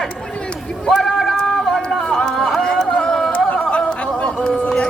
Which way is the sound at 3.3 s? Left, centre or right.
Left.